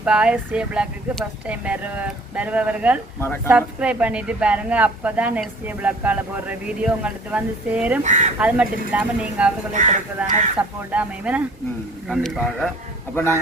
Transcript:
இப்போ S A பிளாக்குக்கு first time வருபவர்கள் subscribe பண்ணிட்டு பாருங்க. அப்பதான் எஸ்ஏ பிளாக்கால போடுற வீடியோ உங்களுக்கு வந்து சேரும். அது மட்டும் இல்லாமல் நீங்கள் அவர்களுக்கு கொடுக்கறதான சப்போர்ட்டாக அமையும். கண்டிப்பாக. அப்போ நாங்கள்.